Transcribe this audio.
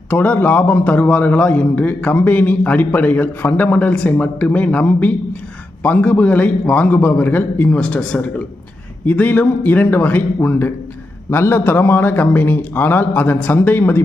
தொடர் லாபம் தருவார்களா என்று கம்பெனி அடிப்படைகள் ஃபண்டமெண்டல்ஸை மட்டுமே நம்பி பங்குகளை வாங்குபவர்கள் இன்வெஸ்டர்ஸர்கள். இதிலும் இரண்டு வகை உண்டு. நல்ல தரமான கம்பெனி, ஆனால் அதன் சந்தை மதிப்பு.